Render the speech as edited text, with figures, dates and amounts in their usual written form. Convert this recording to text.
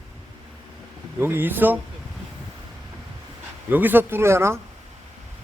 여기 있어? 여기서 뚫어야 하나?